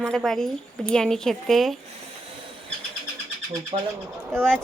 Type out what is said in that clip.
আমাদের বাড়ি বিরিয়ানি খেতে। তো।